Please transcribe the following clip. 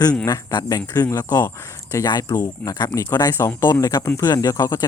รึ่งนะตัดแบ่งครึ่งแล้วก็จะย้ายปลูกนะครับนี่ก็ได้ 2 ต้นเลยครับเพื่อนๆเดี๋ยวเขาก็จะ